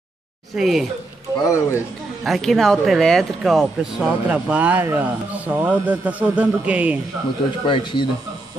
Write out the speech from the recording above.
Isso aí. Fala, Wesley. Aqui na Autoelétrica, ó, o pessoal trabalha, ó, solda. Tá soldando o que aí? Motor de partida.